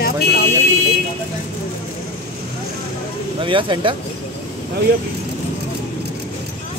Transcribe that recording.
Ma'am, यहाँ centre. Ma'am, here please.